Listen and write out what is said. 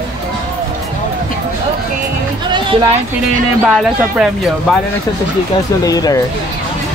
Okay. Si Lion Pinoy na yung bahala sa premyo. Bahala na siya sa Gcash later.